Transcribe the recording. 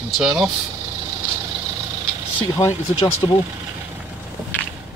Can turn off. Seat height is adjustable.